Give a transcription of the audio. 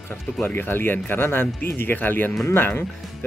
Kartu keluarga kalian. Karena nanti jika kalian menang,